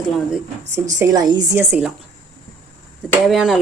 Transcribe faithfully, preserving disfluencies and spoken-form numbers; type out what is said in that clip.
அது செஞ்சு செய்யலாம், ஈஸியாக செய்யலாம். இது தேவையான அளவு.